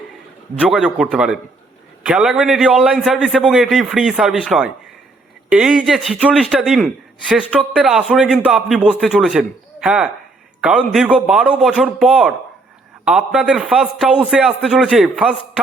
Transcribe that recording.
যোগাযোগ করতে পারেন। খেয়াল রাখবেন, এটি অনলাইন সার্ভিস এবং এটি ফ্রি সার্ভিস নয়। এই যে 46টা দিন শ্রেষ্ঠত্বের আসনে কিন্তু আপনি বসতে চলেছেন। হ্যাঁ, কারণ দীর্ঘ 12 বছর পর আপনাদের ফার্স্ট হাউসে আসতে চলেছে। ফার্স্ট।